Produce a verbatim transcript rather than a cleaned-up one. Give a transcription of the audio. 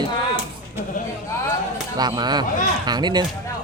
ลากมาห่างนิดนึง